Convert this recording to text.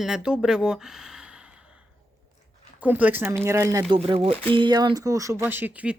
Добриво, комплексне мінеральне добриво. І я вам скажу, що ваші квіти.